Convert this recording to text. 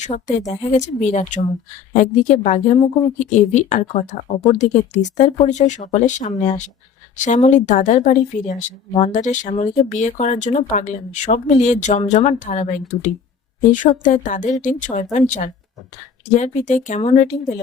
সপ্তাহে দেখা গেছে বিরাট চমক। একদিকে বাঘের মুখোমুখি এভি আর কথা, অপরদিকে তিস্তার পরিচয় সকলের সামনে আসা, শ্যামলী দাদার বাড়ি ফিরে আসা, মন্দারের শ্যামলীকে বিয়ে করার জন্য পাগলামি, সব মিলিয়ে জমজমাট ধারাবাহিক দুটি। এই সপ্তাহে তাদের রেটিং 6.4। টিআরপিতে কেমন রেটিং পেল?